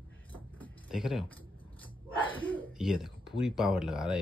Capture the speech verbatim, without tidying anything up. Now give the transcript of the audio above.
देख रहे हो, ये देखो पूरी पावर लगा रहा है।